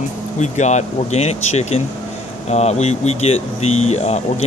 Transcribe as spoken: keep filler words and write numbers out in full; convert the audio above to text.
We've got organic chicken. Uh, we, we get the uh, organic.